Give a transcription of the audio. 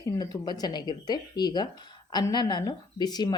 ಇನ್ನು ತುಂಬ ಚೆನ್ನಾಗಿರುತ್ತೆ. ಈಗ ಅನ್ನ ನಾನು ಬಿಸಿ.